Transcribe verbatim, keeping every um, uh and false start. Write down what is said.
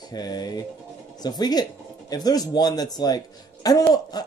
Okay. So if we get... If there's one that's like... I don't know. I,